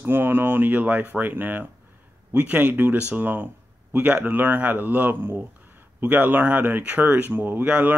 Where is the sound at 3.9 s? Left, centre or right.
Right.